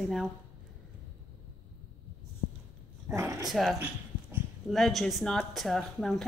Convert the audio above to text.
Now, that ledge is not Mount